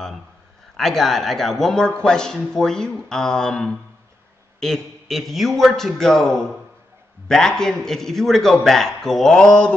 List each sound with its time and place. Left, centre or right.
0.7 s a man's voice: centre